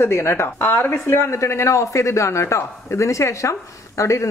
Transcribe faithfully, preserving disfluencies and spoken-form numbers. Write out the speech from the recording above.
ശ്രദ്ധിക്കണം കേട്ടോ. ആറ് വിസിൽ വന്നിട്ടുണ്ട്, ഞാൻ ഓഫ് ചെയ്തിടുകയാണ് കേട്ടോ. ഇതിന് ശേഷം അവിടെ ഇരുന്ന്.